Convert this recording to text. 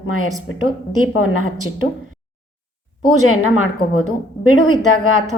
ಏರಿಸ್ಬಿಟ್ಟು ದೀಪವನ್ನು ಹಚ್ಚಿಟ್ಟು ಪೂಜೆಯನ್ನು ಮಾಡ್ಕೋಬೋದು. ಬಿಡುವಿದ್ದಾಗ ಅಥವಾ.